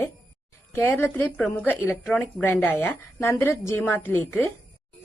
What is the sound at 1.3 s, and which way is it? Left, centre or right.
A woman's voice, left.